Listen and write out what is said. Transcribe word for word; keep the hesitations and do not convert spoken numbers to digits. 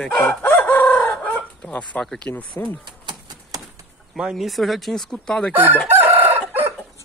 Aqui. Tem uma faca aqui no fundo. Mas nisso eu já tinha escutado aquele barulho.